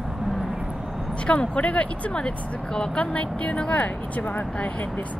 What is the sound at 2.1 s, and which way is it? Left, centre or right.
Speech, left.